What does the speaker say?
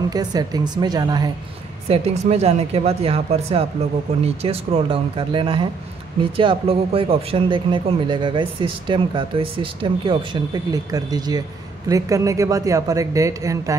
के सेटिंग्स में जाना है। सेटिंग्स में जाने के बाद यहाँ पर से आप लोगों को नीचे स्क्रॉल डाउन कर लेना है। नीचे आप लोगों को एक ऑप्शन देखने को मिलेगा गाइस सिस्टम का, तो इस सिस्टम के ऑप्शन पे क्लिक कर दीजिए। क्लिक करने के बाद यहाँ पर एक date and time.